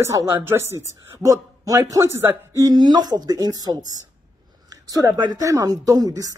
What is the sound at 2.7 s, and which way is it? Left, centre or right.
Speech, right.